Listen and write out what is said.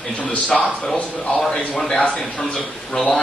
in terms of stocks, but also put all our eggs in one basket in terms of relying.